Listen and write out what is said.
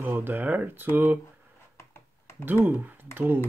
Go there to do.